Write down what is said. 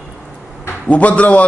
ఉపద్రవాలు.